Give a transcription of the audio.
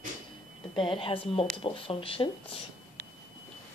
The bed has multiple functions.